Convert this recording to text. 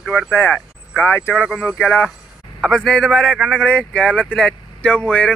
ഇവിടുത്തെ കാഴ്ചകളൊക്കെ നോക്കിയാലോ. അപ്പൊ സ്നേഹിതന്മാരെ, കണ്ടങ്ങള് കേരളത്തിലെ ഏറ്റവും ഉയരം